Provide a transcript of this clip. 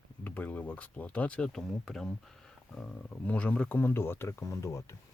Дбайлива експлуатація, тому прям можемо рекомендувати.